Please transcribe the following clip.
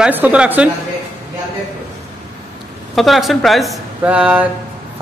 Price কত রাখছইন? কত রাখছইন price? প্রায়।